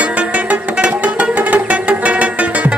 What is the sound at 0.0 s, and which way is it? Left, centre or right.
Music, centre.